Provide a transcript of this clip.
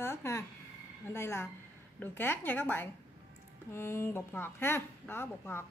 Ớt ha. Bên đây là đường cát nha các bạn. Bột ngọt ha. Đó, bột ngọt.